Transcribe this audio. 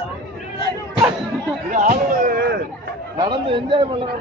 இது ஆளு நடந்து என்ஜாய் பண்ண.